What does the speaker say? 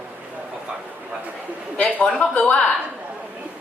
เหตุผลก็คือว่า